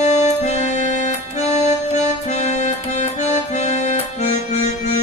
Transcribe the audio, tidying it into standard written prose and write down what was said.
(no speech)